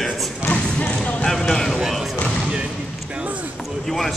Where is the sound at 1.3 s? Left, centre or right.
Centre.